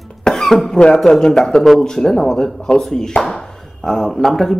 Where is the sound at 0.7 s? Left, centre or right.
Centre.